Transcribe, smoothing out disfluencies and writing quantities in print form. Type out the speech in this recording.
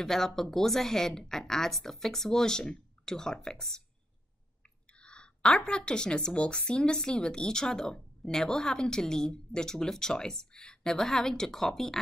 Developer goes ahead and adds the fixed version to hotfix. Our practitioners work seamlessly with each other, never having to leave the tool of choice, never having to copy